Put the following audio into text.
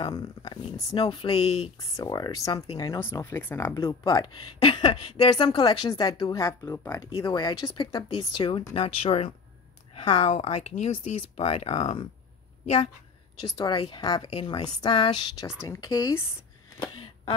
I mean, snowflakes or something. I know snowflakes are not blue, but there's some collections that do have blue. But either way, I just picked up these two. Not sure how I can use these, but yeah, just thought I have in my stash just in case.